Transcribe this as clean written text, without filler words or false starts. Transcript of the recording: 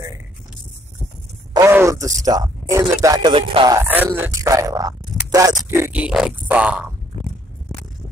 All of the stuff in the back of the car and the trailer. That's Googie Egg Farm.